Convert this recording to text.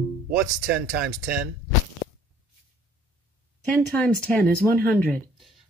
What's 10 times 10? 10 times 10 is 100.